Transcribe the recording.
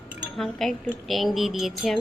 হালকা একটু ট্যাং দিয়ে দিয়েছি আমি।